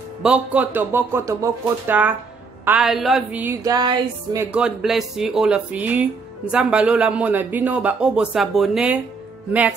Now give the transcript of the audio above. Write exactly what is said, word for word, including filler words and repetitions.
Bokoto, bokoto, bokota. I love you guys. May God bless you, all of you. Nzambe alola mona bino ba oyo bosabonner. Merci.